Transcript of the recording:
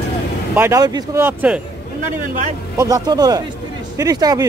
ভাই ডাবের পিস কত যাচ্ছে? কোনটা নেবেন ভাই? কত যাচ্ছে কত? 30 টাকা পিস।